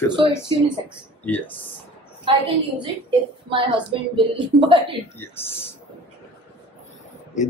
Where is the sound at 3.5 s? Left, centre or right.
Centre.